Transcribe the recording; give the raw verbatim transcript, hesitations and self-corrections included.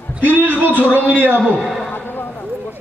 তিরিশ বছর রংলি আবো।